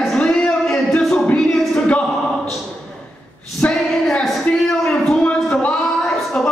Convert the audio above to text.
Has lived in disobedience to God. Satan has still influenced the lives of